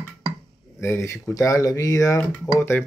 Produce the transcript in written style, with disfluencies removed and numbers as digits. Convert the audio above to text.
Le dificultaba la vida, o también.